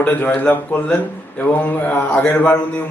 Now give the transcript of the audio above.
ভোটে জয়লাভ করলেন এবং আগেরবার উনি।